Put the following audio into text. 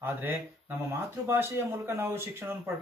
ಆದರೆ ನಮ್ಮ ಮಾತೃಭಾಷೆಯ ಮೂಲಕ ನಾವು ಶಿಕ್ಷಣವನ್ನು.